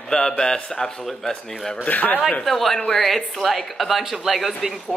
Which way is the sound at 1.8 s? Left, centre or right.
Left.